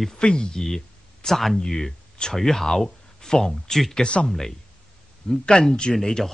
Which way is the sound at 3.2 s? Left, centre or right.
Centre.